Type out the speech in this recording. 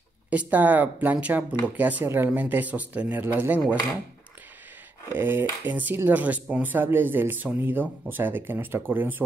Esta plancha, pues, lo que hace realmente es sostener las lenguas, ¿no? En sí, las responsables del sonido, o sea, de que nuestro acordeón